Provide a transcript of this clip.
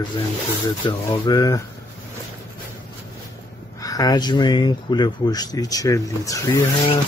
Vent ضد آب. حجم این کوله پشتی 40 لیتری هست.